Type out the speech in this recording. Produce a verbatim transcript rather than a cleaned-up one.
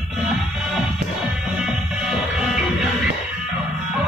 (no speech)